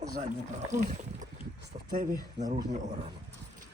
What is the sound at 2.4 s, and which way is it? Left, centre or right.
Speech, centre.